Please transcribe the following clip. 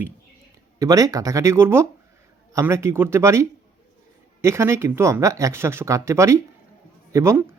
এবারে কাটাকাটি করব। আমরা কি করতে পারি? এখানে কিন্তু আমরা 100 100 কাটতে পারি এবং